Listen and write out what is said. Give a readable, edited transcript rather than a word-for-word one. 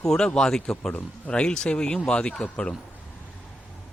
கூட பாதிக்கப்படும். ரயில் சேவையும் பாதிக்கப்படும்.